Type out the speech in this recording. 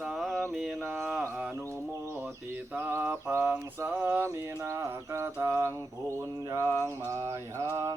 Sāminā anumoditabbaṃ, sāminā kataṃ puññaṃ mayhaṃ